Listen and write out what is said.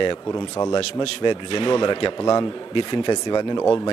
Kurumsallaşmış ve düzenli olarak yapılan bir film festivalinin olmayışı.